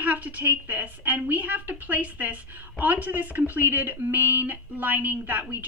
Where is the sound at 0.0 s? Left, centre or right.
Right.